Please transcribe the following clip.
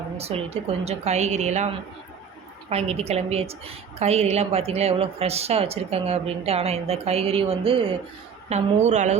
அப்படின்னு சொல்லிட்டு கொஞ்சம் காய்கறியெல்லாம் வாங்கிட்டு கிளம்பியாச்சு. காய்கறியெல்லாம் பார்த்தீங்களா எவ்வளோ ஃப்ரெஷ்ஷாக வச்சுருக்காங்க அப்படின்ட்டு. ஆனால் இந்த காய்கறியும் வந்து நம்ம ஊர் அளவு.